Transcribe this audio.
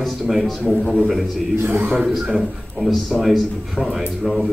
Estimate small probabilities, and we focus kind of on the size of the prize rather.